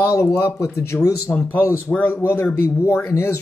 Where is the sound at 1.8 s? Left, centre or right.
Left.